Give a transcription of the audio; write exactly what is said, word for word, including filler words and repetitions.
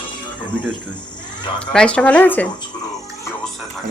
Heavy taste হয়েছে। রাইসটা ভালো হয়েছে।